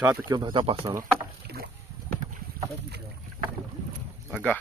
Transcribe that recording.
Chato aqui onde tá passando, ó.